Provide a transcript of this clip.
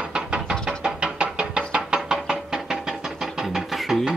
In three.